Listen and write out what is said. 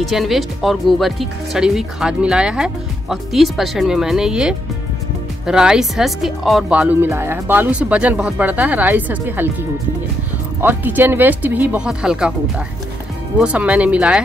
Kitchen waste और गोबर की सड़ी हुई खाद मिलाया है और 30% में मैंने ये राइस हस्क और बालू मिलाया है। बालू से वजन बहुत बढ़ता है, राइस हस्क हल्की होती है और किचन वेस्ट भी बहुत हल्का होता है, वो सब मैंने मिलाया है।